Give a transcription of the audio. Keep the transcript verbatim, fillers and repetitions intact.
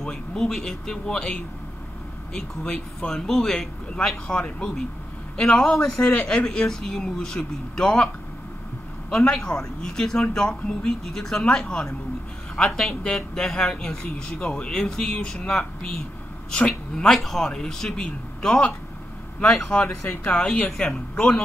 Great movie. It was a a great fun movie, a light-hearted movie. And I always say that every M C U movie should be dark or lighthearted. You get some dark movie, you get some lighthearted movie. I think that that how M C U should go. M C U should not be straight lighthearted. It should be dark, lighthearted at the same time. Yeah, Sam, don't know.